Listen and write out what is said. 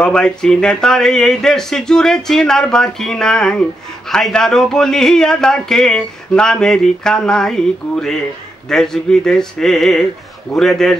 সবাই চিনে তারে এই দেশ জুড়ে, চিনার বাকি নাই। হায়দারও বলিয়া ডাকে নামেরই কানাই, ঘুরে দেশ বিদেশে, ঘুরে দেশ।